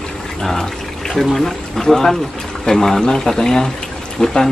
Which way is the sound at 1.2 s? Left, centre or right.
Centre.